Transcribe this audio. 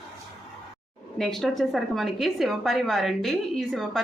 Next వచ్చేసరికి మనకి శివపరివార్ అండి. ఈ శివపరి.